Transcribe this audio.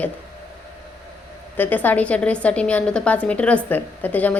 तर त्या साडीच्या ड्रेससाठी मी आणलं होतं 5 मीटर अस्तर. तर त्याच्यामध्ये.